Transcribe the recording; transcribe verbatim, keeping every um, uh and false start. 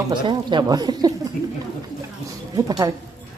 ก็แซ่บแซ่บบ่ ไม่ตาย.